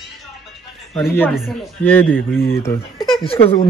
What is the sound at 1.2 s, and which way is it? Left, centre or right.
Speech, centre.